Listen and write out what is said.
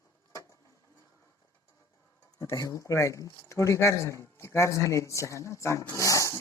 आता हे उकळायली, थोडी गार झाली, ती गार झालेली चहा ना चांगली लागत नाही.